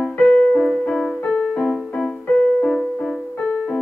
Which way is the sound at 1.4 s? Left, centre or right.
Centre.